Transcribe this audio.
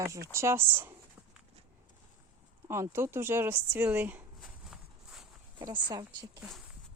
Кажу, час. Он тут уже розцвіли красавчики.